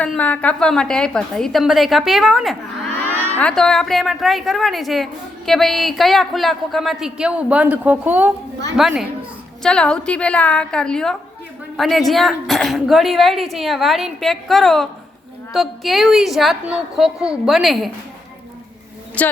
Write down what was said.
માં કાપવા માટે આપ્યા હતા, એ તમે બધા કાપી આવ્યા હો ને? હા, તો આપણે એમાં ટ્રાય કરવાની છે કે ભાઈ, કયા ખુલ્લા ખોખામાંથી કેવું બંધ ખોખું બને. ચલો, સૌથી પહેલાં આ આકાર લ્યો અને જ્યાં ગળી વાળી છે ત્યાં વાળીને પેક કરો તો કેવી જાતનું ખોખું બને છે. ચલો.